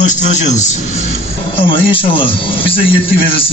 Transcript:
Uğraştıracağız. Ama inşallah bize yetki verirse.